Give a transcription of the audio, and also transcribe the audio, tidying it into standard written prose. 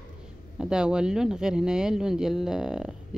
هذا هو اللون، غير هنايا اللون ديال.